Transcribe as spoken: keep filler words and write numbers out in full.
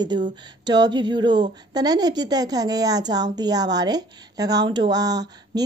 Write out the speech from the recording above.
သူဒေါ်ဖြူဖြူတို့ တနက်နဲ့ပစ်သတ်ခံခဲ့ရကြောင်းသိရပါတယ်။၎င်းတို့အား